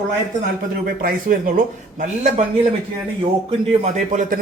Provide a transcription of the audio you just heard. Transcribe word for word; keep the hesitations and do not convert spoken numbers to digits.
തൊള്ളായിരത്തി നാൽപ്പത് രൂപ പ്രൈസ് വരുന്നുള്ളൂ. നല്ല ഭംഗിയുള്ള മെറ്റീരിയലാണ്. യോക്കിന്റെയും അതേപോലെ തന്നെ.